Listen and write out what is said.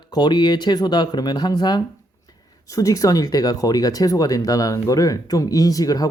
거리의 최소다 그러면 항상 수직선일 때가 거리가 최소가 된다는 거를 좀 인식을 하고.